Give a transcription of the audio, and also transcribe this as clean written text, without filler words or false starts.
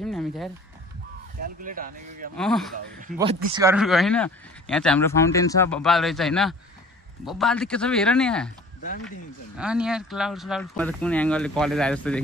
हामी त यार। क्यालकुलेट हानेको। 32 करोडको होइन। यहाँ चाहिँ हाम्रो फाउन्टेन छ, बब्बाल रहेछ होइन, बब्बाल देखेको छ, हेर नि यहाँ। दामी देखिन्छ। अनि यार क्लाउड स्लाउड कुन एङ्गलले कलेज आए जस्तो।